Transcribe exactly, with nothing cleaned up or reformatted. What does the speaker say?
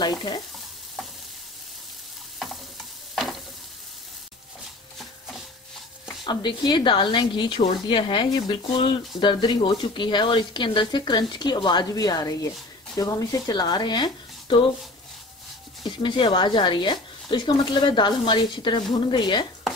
Light है। अब देखिए दाल ने घी छोड़ दिया है, ये बिल्कुल दरदरी हो चुकी है और इसके अंदर से क्रंच की आवाज भी आ रही है। जब हम इसे चला रहे हैं तो इसमें से आवाज आ रही है, तो इसका मतलब है दाल हमारी अच्छी तरह भुन गई है।